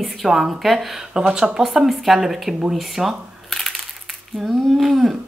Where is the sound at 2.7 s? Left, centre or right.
Centre.